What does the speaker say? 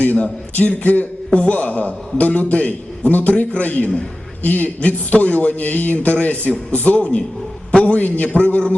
Тільки увага до людей внутрі країни і відстоювання її інтересів зовні повинні привернути.